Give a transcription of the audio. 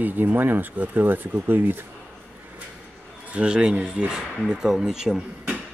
И внимание, у нас открывается какой вид. К сожалению, здесь металл ничем.